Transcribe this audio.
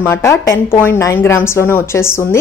అనమాట. 10.9 గ్రామ్స్లోనే వచ్చేస్తుంది.